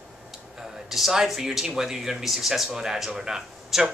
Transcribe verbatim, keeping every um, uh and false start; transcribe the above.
uh, decide for your team whether you're gonna be successful at Agile or not. So.